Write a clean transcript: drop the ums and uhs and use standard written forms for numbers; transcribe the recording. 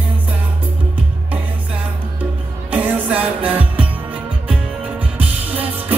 Hands out, hands out, hands out now.